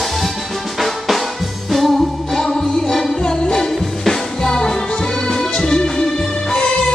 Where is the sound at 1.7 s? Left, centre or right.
Centre.